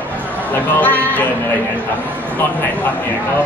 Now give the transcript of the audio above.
แล้วก็เวเยินอะไรอย่างเงี้ยครับตอนถ่ายทำเนี่ยก็